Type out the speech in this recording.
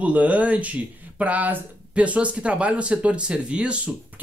Ambulante, para pessoas que trabalham no setor de serviço, porque